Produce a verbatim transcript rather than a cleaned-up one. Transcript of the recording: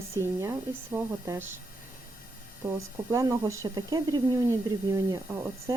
Насіння і свого теж. То з купленого ще таке дрібнюні-дрібнюні, а оце.